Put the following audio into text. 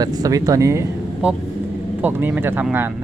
ดสวิตช์ตัวนี้ปุ๊บ พวกนี้มันจะทำงาน